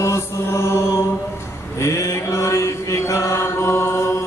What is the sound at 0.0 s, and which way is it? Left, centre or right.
Mantra, left.